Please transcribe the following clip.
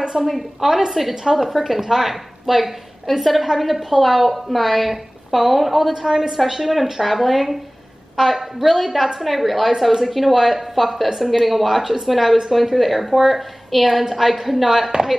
Something honestly to tell the freaking time. Like, instead of having to pull out my phone all the time, especially when I'm traveling, that's when I realized, I was like, you know what, fuck this, I'm getting a watch, is when I was going through the airport and I could not,